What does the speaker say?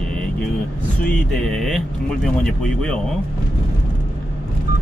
이게 수의대 동물병원이 보이고요.